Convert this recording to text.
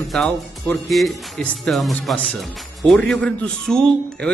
Porque estamos passando. O Rio Grande do Sul é o